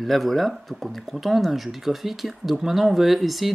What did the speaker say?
La voilà, donc on est content, on a un joli graphique. Donc maintenant on va essayer